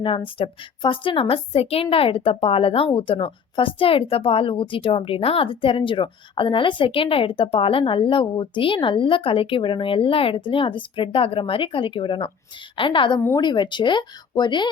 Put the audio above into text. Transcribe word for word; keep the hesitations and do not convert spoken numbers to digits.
Step. First நம்ம செகண்டாக எடுத்த பாலை தான் ஊற்றணும். ஃபஸ்ட்டாக எடுத்த பால் ஊற்றிட்டோம் அப்படின்னா அது தெரிஞ்சிடும். அதனால செகண்டாக எடுத்த பாலை நல்லா ஊற்றி நல்லா கலக்கி விடணும். எல்லா இடத்துலையும் அது ஸ்ப்ரெட் ஆகுற மாதிரி கலக்கி விடணும். அண்ட் அதை மூடி வச்சு ஒரு